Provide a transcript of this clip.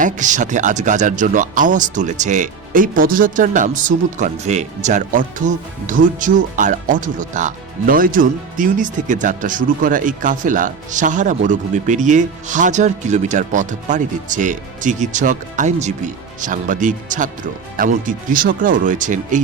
একসাথে আজ গাজার জন্য আওয়াজ তুলেছে। এই পদযাত্রার নাম সুমুদ কনভে, যার অর্থ ধৈর্য আর অটলতা। ৯ জুন তিউনিস থেকে যাত্রা শুরু করা এই কাফেলা সাহারা মরুভূমি পেরিয়ে হাজার কিলোমিটার পথ পাড়ি দিচ্ছে। চিকিৎসক, আইনজীবী, সাংবাদিক, ছাত্র, এমনকি কৃষকরাও রয়েছেন এই